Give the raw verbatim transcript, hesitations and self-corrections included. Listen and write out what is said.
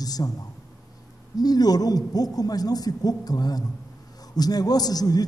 Jurisdicional. Melhorou um pouco, mas não ficou claro. Os negócios jurídicos